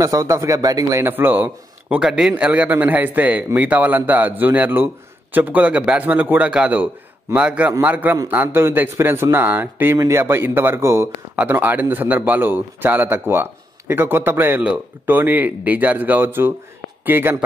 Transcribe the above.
South Africa batting లైనప్లో ఒక డీన్ ఎల్గర్ను మినహాయిస్తే మిగతా వాళ్ళంతా జూనియర్లు, చెప్పుకోదగ్గ బ్యాట్స్మెన్లు కూడా కాదు. మార్క్రమ్ అంతో ఇంత ఎక్స్పీరియన్స్ ఉన్న టీమిండియాపై ఇంతవరకు అతను ఆడిన సందర్భాలు చాలా తక్కువ. ఇక కొత్త ప్లేయర్లు టోనీ డిజార్జ్ కావచ్చు, కీగన్.